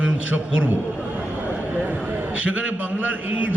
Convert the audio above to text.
উৎসব করব। সেখানে বাংলার এই